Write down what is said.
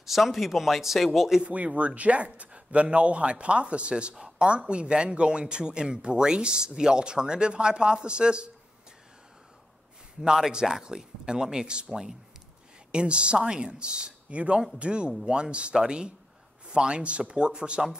Some people might say, well, if we reject the null hypothesis, aren't we then going to embrace the alternative hypothesis? Not exactly, and let me explain. In science, you don't do one study, find support for something,